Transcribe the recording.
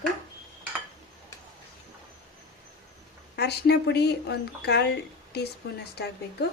ಅರಿಶಿನ ಪುಡಿ ಒಂದು 1/4 ಟೀ ಸ್ಪೂನಷ್ಟು ಹಾಕಬೇಕು.